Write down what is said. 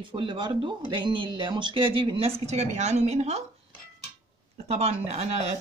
الفل برضو، لأن المشكلة دي الناس كتيرة بيعانوا منها. طبعا أنا.